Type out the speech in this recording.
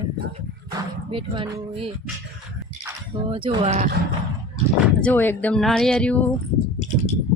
બેઠવાનું એ. તો જો આ જો એકદમ નાળિયેરિયું.